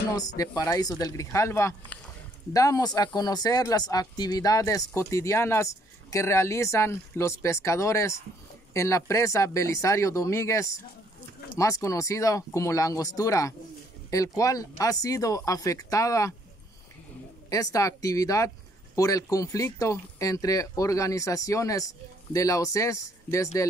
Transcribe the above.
De Paraíso del Grijalva, damos a conocer las actividades cotidianas que realizan los pescadores en la presa Belisario Domínguez, más conocido como La Angostura, el cual ha sido afectada esta actividad por el conflicto entre organizaciones de la OCES desde el